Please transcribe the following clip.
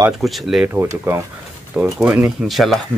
आज कुछ लेट हो चुका हूँ, तो कोई नहीं, इंशाल्लाह।